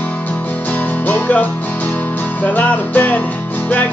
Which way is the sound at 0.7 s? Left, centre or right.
Left.